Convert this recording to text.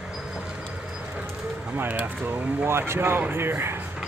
I might have to watch out here.